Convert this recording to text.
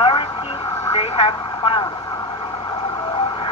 They have found.